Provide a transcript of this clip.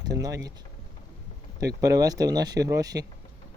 На ніч. То як перевести в наші гроші.